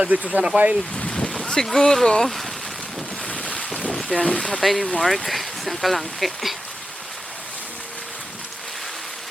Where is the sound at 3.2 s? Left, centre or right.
Left.